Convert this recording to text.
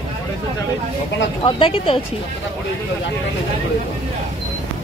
ଅଦା କେତେ ଅଛି?